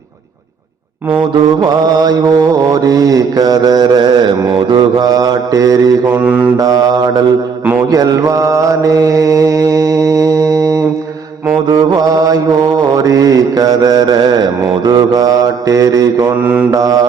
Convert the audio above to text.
முதுவாய் ஓரி கதற முதுகாட்டெறி கொண்டாடல் முயல்வானே. முதுவாய் ஓரி கதற முதுகாட்டெறி கொண்டா.